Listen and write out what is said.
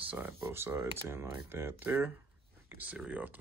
Side both sides in like that there. Get Siri off the